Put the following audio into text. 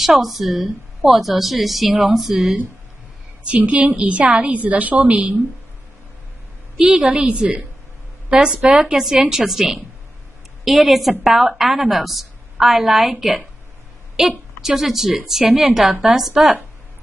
受词或者是形容词。请听以下例子的说明。第一个例子，This book is interesting. It is about animals. I like it. It 就是指前面的 this book。